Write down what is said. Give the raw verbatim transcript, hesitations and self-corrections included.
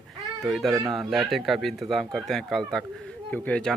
तो इधर ना लाइटिंग का भी इंतज़ाम करते हैं कल तक, क्योंकि जाना।